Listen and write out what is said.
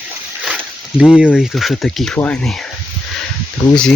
Білий, то що такий файний. Друзі.